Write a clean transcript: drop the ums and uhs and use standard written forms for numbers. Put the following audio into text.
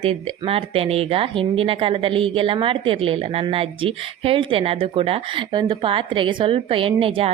ಮಾಡ್ತೇನೆ ಈಗ. ಹಿಂದಿನ ಕಾಲದಲ್ಲಿ ಹೀಗೆಲ್ಲ ಮಾಡ್ತಿರಲಿಲ್ಲ ನನ್ನ ಅಜ್ಜಿ. ಹೇಳ್ತೇನೆ ಅದು ಕೂಡ. ಒಂದು ಪಾತ್ರೆಗೆ ಸ್ವಲ್ಪ ಎಣ್ಣೆ.